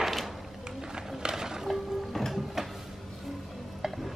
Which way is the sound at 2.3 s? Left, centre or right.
Centre.